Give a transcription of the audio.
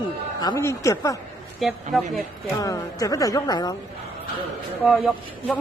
ถามจริงๆเจ็บป่ะ เจ็บครับเจ็บเจ็บ เออเจ็บตั้งแต่ยกไหนน้อง ก็ยก